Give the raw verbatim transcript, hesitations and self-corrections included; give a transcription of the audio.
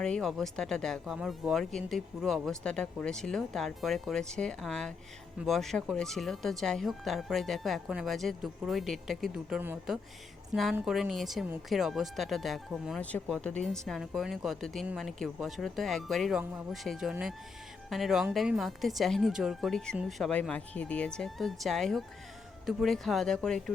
এই অবস্থাটা দেখো, আমার বর কিন্তু এই পুরো অবস্থাটা করেছিল, তারপরে করেছে বর্ষা করেছিল। তো যাই হোক, তারপরে দেখো এখন বাজে দুপুর ওই দেড়টা কি দুটোর মতো। স্নান করে নিয়েছে, মুখের অবস্থাটা দেখো, মনে হচ্ছে কতদিন স্নান করেনি, কতদিন মানে কি বছরে তো একবারই রং মাখবো, সেই জন্যে মানে রংটা আমি মাখতে চাইনি, জোর করেই কিন্তু সবাই মাখিয়ে দিয়েছে। তো যাই হোক, দুপুরে খাওয়া দাওয়া করে একটু।